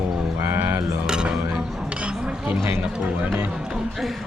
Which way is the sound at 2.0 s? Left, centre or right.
Right.